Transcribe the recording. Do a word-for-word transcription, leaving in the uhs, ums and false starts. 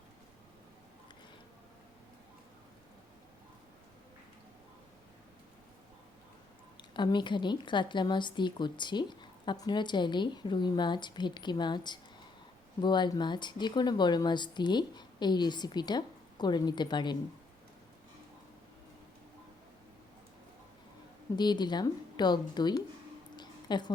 আমি এখানে কাতলা মাছ দিয়ে করছি, আপনারা চাইলে রুই মাছ, ভেটকি মাছ, বোয়াল মাছ, যে কোনো বড় মাছ দিয়েই এই রেসিপিটা করে নিতে পারেন। দিয়ে দিলাম টক দই। এখন।